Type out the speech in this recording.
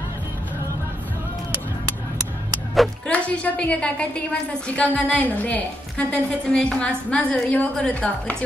Grocery shopping から帰ってきました。時間がないので簡単に説明します。まずヨーグルト、うち。